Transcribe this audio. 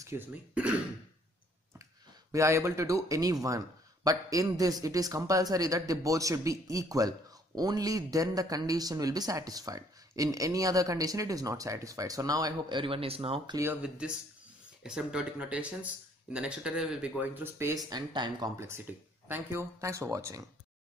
Excuse me. We are able to do any one, but in this it is compulsory that they both should be equal. Only then the condition will be satisfied. In any other condition it is not satisfied. So now I hope everyone is now clear with this asymptotic notations. In the next tutorial we will be going through space and time complexity. Thank you. Thanks for watching.